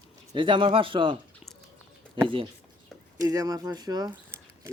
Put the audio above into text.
এই যে আমার 500। এই যে। এই যে আমার 500।